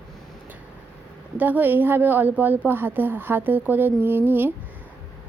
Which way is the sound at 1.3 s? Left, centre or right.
Right.